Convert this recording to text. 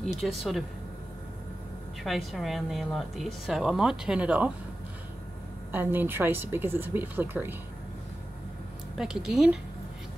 You just sort of trace around there like this. So I might turn it off and then trace it because it's a bit flickery. Back again.